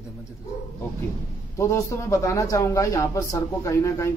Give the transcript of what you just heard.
Okay, तो दोस्तों मैं बताना चाहूंगा यहाँ पर सर को कहीं ना कहीं।